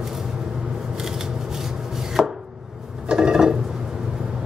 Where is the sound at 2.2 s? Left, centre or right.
Centre.